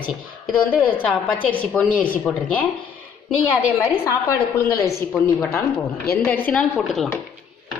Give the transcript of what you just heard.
இது வந்து பச்சரிசி பொன்னி அரிசி போட்டிருக்கேன். நீங்கள் அதே மாதிரி சாப்பாடு புழுங்கல் அரிசி பொன்னி போட்டாலும் போதும், எந்த அரிசினாலும் போட்டுக்கலாம்.